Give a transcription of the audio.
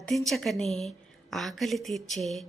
అర్థించకనే ఆకలి తీర్చే.